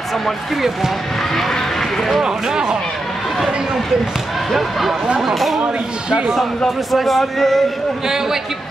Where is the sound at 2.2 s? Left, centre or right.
Centre.